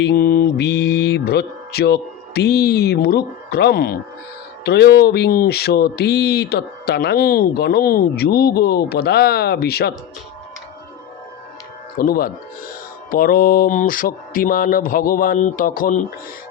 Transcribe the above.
বিভ্রচ্চক্তি মুরুক্রম ত্রয়োবিংশতি তত্ত্বানাং গণং যুগপদাবিশৎ। অনুবাদ: পরম শক্তিমান ভগবান তখন